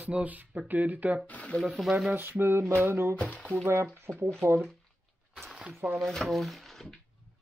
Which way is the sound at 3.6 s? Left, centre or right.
Right.